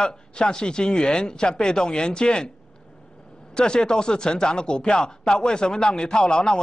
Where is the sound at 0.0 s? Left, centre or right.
Centre.